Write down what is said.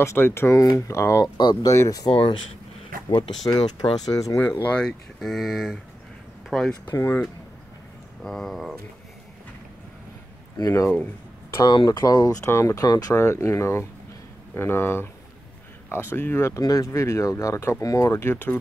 Stay tuned. I'll update as far as what the sales process went like and price point, you know, time to close, time to contract, you know, and I'll see you at the next video. Got a couple more to get to.